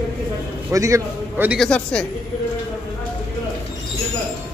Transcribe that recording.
ওইদিকে ওইদিকে ছাড়ছে।